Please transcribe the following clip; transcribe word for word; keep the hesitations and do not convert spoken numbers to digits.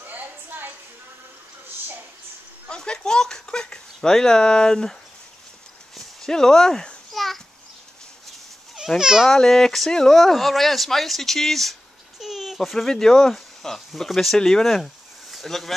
It's like shit. On, quick walk, quick. Rylan! Say hello. Yeah. Uncle Alex, say hello. Oh, Ryan, smile, say cheese. Off the video. Oh. Look a bit silly, isn't it? Look.